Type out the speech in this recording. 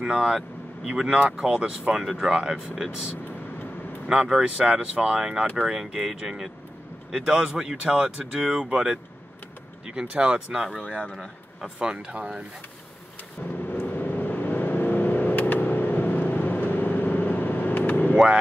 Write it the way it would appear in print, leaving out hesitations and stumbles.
Not, you would not call this fun to drive. It's not very satisfying, not very engaging. It does what you tell it to do, but you can tell it's not really having a fun time. Wow.